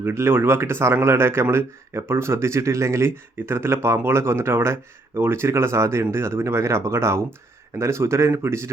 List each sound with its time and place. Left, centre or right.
0.0 s speech: right